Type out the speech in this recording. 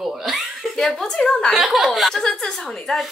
过了。也不至于到难过啦，就是至少你在。